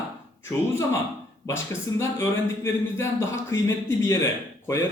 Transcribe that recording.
Çoğu zaman başkasından öğrendiklerimizden daha kıymetli bir yere koyarız.